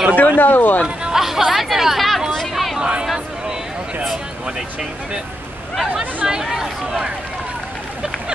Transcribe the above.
We'll do another one. That didn't count. Okay. When they changed it, I want to buy a new sword.